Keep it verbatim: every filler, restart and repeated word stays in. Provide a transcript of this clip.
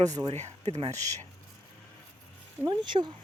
Прозорі, підмерші. Ну нічого.